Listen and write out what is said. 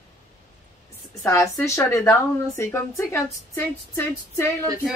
Ça a assez shutté down, là. C'est comme, tu sais, quand tu te tiens, tu te tiens, tu te tiens, là, puis